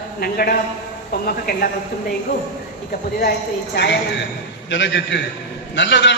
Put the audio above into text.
ನಂಗಡ ಪೊಮ್ಮಕ್ಕೆಲ್ಲ ಗೊತ್ತುಂಡೆ. ಈಗ ಪುದಿದಾಯ್ತು ಈ ಛಾಯಾ. ಜನಕ್ಕೆ ನಲ್ಲದಾಣ.